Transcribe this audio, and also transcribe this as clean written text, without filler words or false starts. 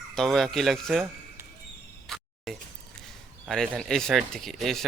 তবে একই লাগছে। আর এই দেখেন এই সাইড থেকে এই।